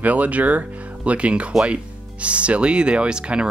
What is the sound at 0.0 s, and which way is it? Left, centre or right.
Speech, right.